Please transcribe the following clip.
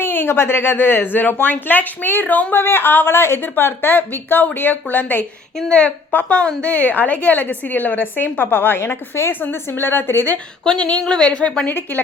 நீங்கள் பார்த்துருக்கிறது 0 பாயிண்ட் லக்ஷ்மி. ரொம்பவே ஆவலாக எதிர்பார்த்த விக்காவுடைய குழந்தை. இந்த பாப்பா வந்து அழகே அழகு சீரியலில் வர சேம் பாப்பாவா? எனக்கு ஃபேஸ் வந்து சிமிலராக தெரியுது. கொஞ்சம் நீங்களும் வெரிஃபை பண்ணிவிட்டு கீழே.